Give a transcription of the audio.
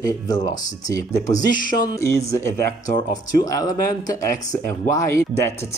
a velocity. The position is a vector of two elements, x and y, that